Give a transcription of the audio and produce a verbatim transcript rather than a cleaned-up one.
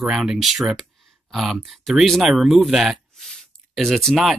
Grounding strip. Um, the reason I remove that is it's not